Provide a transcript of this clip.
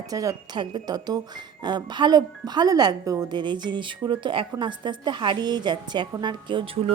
বাচ্চা যত থাকবে তত ভালো ভালো লাগবে ওদের। এই জিনিসগুলো তো এখন আস্তে আস্তে হারিয়েই যাচ্ছে, এখন আর কেউ ঝুলো।